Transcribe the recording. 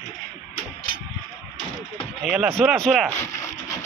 يلا سورة سورة.